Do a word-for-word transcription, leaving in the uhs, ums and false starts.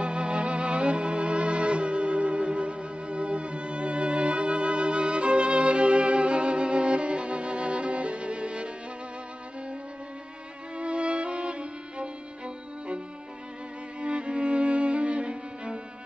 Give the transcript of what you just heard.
(no speech)